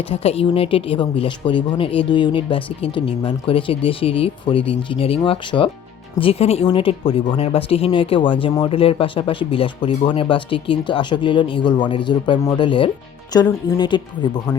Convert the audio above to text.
থাকা ইউনাইটেড এবং বিলাস পরিবহনের এই দুই ইউনিট বাসই কিন্তু নির্মাণ করেছে দেশেরই ফরিদ ইঞ্জিনিয়ারিং ওয়ার্কশপ, যেখানে ইউনাইটেড পরিবহনের বাসটি হিনো একে 1J মডেলের পাশাপাশি বিলাস পরিবহনের বাসটি কিন্তু অশোক Leyland eagle 180 prime মডেলের। চলুন ইউনাইটেড পরিবহনের।